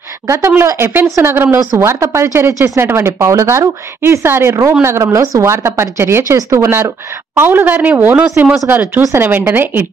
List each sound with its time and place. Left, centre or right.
0.6 s a woman's voice: right